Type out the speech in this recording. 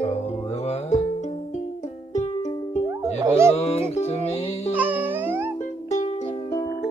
All the while you belong to me.